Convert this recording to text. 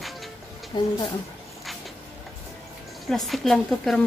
Ganda oh. Plastic lang to pero.